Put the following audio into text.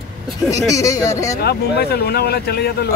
आप मुंबई से लोनावाला चले जाते।